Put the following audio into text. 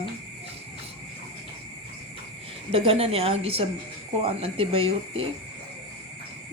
Daghan na niagi sa kuan antibiotic.